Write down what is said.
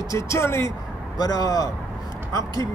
Chili. But I'm keeping.